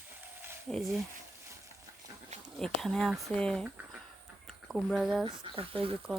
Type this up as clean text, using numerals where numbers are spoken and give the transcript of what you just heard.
এই যে এখানে আছে কুমড়া গাছ, তারপরে যে।